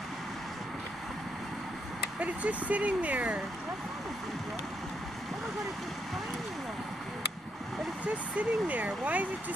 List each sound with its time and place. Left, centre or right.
2.1 s speech: right
8.4 s speech: right